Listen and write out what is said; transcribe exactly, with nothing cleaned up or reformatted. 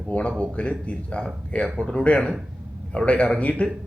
പോണ പോക്കിൽ തിരിച്ച് ആ എയർപോർട്ടിലൂടെയാണ് അവിടെ ഇറങ്ങിയിട്ട്.